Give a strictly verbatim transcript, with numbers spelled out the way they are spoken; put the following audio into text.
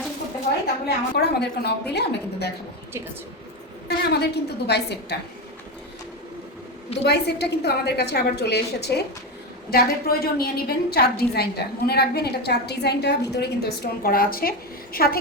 করতে হয় তাহলে আমার করা আমাদেরকে নক দিলে আমরা কিন্তু দেখাবো। ঠিক আছে। এখানে আমাদের কিন্তু দুবাই সেটটা, দুবাই সেটটা কিন্তু আমাদের কাছে আবার চলে এসেছে। যাদের প্রয়োজন নিয়ে নেবেন। চাঁদ ডিজাইনটা মনে রাখবেন, এটা চাঁদ ডিজাইনটা, ভিতরে কিন্তু স্টোন করা আছে, সাথে।